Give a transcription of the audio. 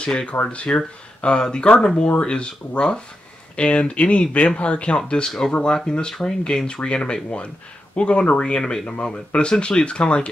Card is here. The Garden of Morr is rough, and any Vampire Count disc overlapping this terrain gains Reanimate 1. We'll go into Reanimate in a moment, but essentially it's kind of like